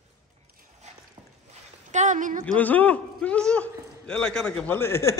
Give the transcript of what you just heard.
Cada minuto. ¿Qué pasó? ¿Qué pasó? Ya la cara que malé.